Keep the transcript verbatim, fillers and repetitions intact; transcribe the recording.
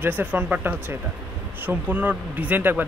ড্রেসের ফ্রন্ট পার্টটা হচ্ছে এটা, সম্পূর্ণ ডিজাইনটা একবার।